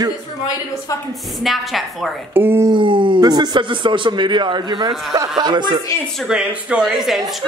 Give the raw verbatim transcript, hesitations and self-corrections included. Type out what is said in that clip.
This room, all you did was fucking Snapchat for it. Ooh. This is such a social media argument. Listen. It was Instagram stories and